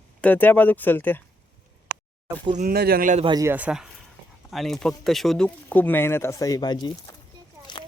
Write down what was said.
तर त्या बाजूक चलते. पूर्ण जंगलात भाजी असा आणि फक्त शोधूक खूप मेहनत असा ही भाजी.